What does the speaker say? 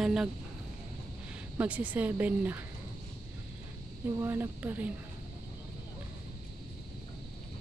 Magsi 7 na. Liwanag pa rin.